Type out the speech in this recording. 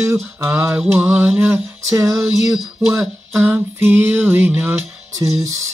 I wanna tell you what I'm feeling up to.